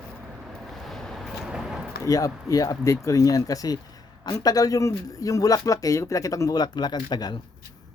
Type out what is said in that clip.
I-update ko rin yan kasi ang tagal yung bulaklak eh, yung pinakitang bulaklak, ang tagal.